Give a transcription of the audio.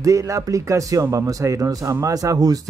De la aplicación. Vamos a irnos a más ajustes.